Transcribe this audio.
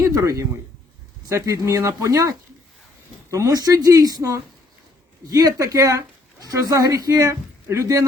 Дорогі мої, це підміна понять. Тому що дійсно є таке, що за гріхи людина.